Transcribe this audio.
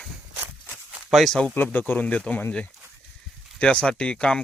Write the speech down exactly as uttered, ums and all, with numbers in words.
पैसा उपलब्ध करून देतो, म्हणजे त्यासाठी काम.